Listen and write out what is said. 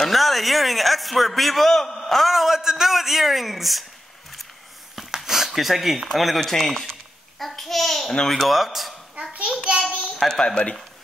I'm not a earring expert, people. I don't know what to do with earrings. Okay, Shaggy, I'm gonna go change. Okay. And then we go out? Okay, Daddy. High five, buddy.